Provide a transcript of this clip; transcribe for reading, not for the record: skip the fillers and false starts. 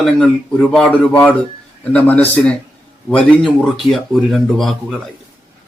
ഒരുപാട് ഒരുപാട് എന്റെ മനസ്സിനെ വലിഞ്ഞു മുറുക്കിയ ഒരു രണ്ട് വാക്കുകളായിരുന്നു.